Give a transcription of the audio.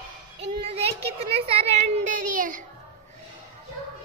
इनने देख कितने सारे अंडे दिए।